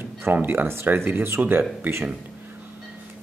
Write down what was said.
From the anesthetized area so that patient.